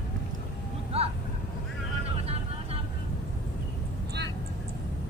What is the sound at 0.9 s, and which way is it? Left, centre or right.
Vehicle, right.